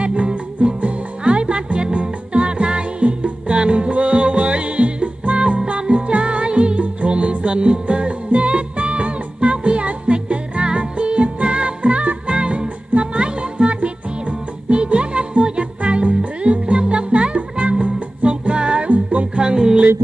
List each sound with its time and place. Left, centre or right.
0.0 s music: right
11.4 s music: right
11.8 s music: right
12.3 s music: right